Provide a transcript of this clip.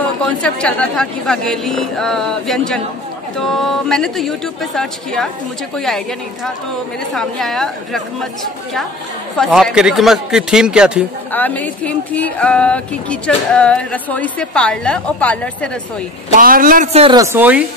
Concept चल रहा था कि बघेली व्यंजन, तो मैंने तो यूट्यूब पे सर्च किया, मुझे कोई आइडिया नहीं था, तो मेरे सामने आया रकमच। क्या फर्स्ट आपके रिकमच की थीम क्या थी? मेरी थीम थी कि किचन रसोई से पार्लर और पार्लर से रसोई। पार्लर से रसोई।